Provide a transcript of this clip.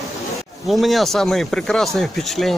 У меня самые прекрасные впечатления.